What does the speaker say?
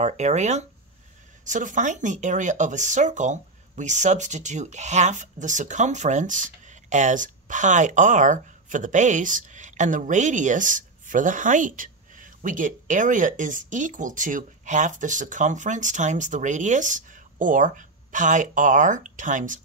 Our area. So to find the area of a circle, we substitute half the circumference as pi r for the base and the radius for the height. We get area is equal to half the circumference times the radius, or pi r times